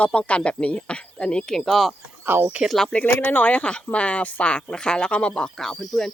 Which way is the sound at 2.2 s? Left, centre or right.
Right.